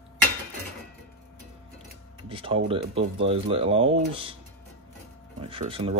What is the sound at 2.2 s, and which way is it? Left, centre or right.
Speech, centre.